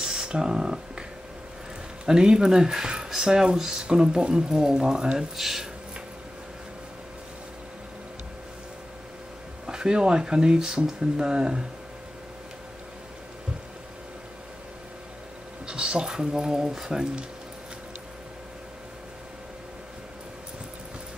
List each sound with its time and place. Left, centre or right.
0.0 s a sound: centre
2.0 s speech: centre
5.3 s speech: centre
9.7 s speech: centre
15.6 s speech: right